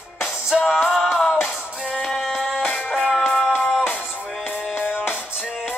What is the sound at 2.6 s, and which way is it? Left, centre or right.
Music, left.